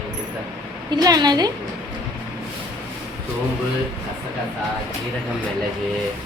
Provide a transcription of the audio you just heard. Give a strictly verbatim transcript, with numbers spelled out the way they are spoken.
இதெல்லாம் என்னது? சோம்பு, கசகசா, ஜீரகம், மிளகு.